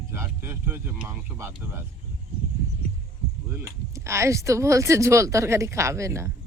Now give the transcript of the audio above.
যা টেস্ট হয়েছে, মাংস বাদ দেবে আজকে, বুঝলে? আয়ুষ তো বলছে ঝোল তরকারি খাবে না।